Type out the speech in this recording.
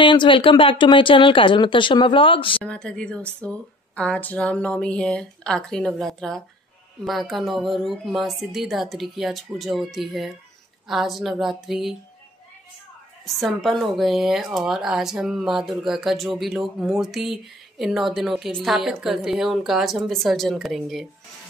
Friends, welcome back to my channel Kajal Mittal Sharma vlogs. जय माता दी दोस्तों, आज रामनवमी है, आखिरी नवरात्रा। माँ का नौवां रूप माँ सिद्धिदात्री की आज पूजा होती है। आज नवरात्रि संपन्न हो गए हैं और आज हम माँ दुर्गा का जो भी लोग मूर्ति इन 9 दिनों के लिए स्थापित करते हैं उनका आज हम विसर्जन करेंगे।